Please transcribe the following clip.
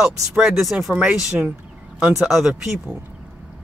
Help spread this information unto other people.